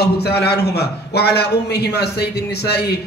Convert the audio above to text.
تعالى عنهما وعلى أمهما سيد النساء.